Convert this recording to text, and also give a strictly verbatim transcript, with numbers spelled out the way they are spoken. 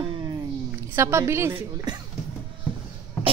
Isa pa, bilis. Uli, uli, uli.